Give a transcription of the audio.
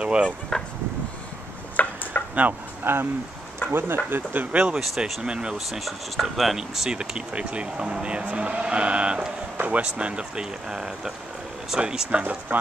Well. Now, when the railway station, the main railway station is just up there, and you can see the keep very clearly from the western end of the eastern end of the.